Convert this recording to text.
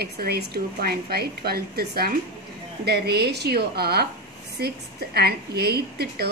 Exercise 2.5, 12th sum. The ratio of 6th and 8th term.